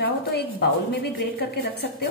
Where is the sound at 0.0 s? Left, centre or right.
Left.